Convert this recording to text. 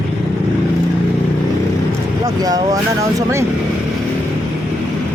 Lagi awa na naon sa man eh.